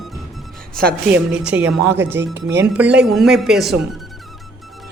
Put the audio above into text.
சத்தியம் நிச்சயமாக ஜெயிக்கும். என் பிள்ளை உண்மை பேசும்.